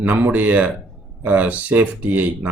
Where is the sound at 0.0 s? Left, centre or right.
Right.